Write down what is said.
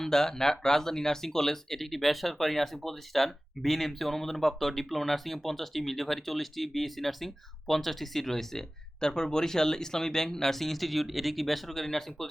রাজধানী nursing college, এটি একটি বেসরকারি নার্সিং প্রতিষ্ঠান, BNMC অনুমোদনপ্রাপ্ত। Diploma নার্সিংয়ে 50টি, midwifery 40টি, BSc nursing 50টি seat রয়েছে। তারপর বরিশাল ইসলামী bank nursing institute, এটি একটি বেসরকারি নার্সিং।